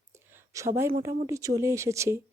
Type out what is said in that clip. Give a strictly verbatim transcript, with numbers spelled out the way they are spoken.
সবাই মোটামুটি চলে এসেছে।